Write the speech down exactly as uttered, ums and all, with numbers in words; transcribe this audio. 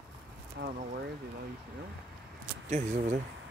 I don't know where is he though. You see him? Yeah, he's over there.